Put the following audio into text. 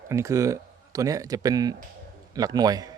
อันนี้คือตัวนี้จะเป็น หลักหน่วย